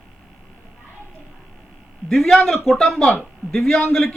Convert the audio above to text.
దివ్యాంగుల కుటుంబాలు, దివ్యాంగులకి.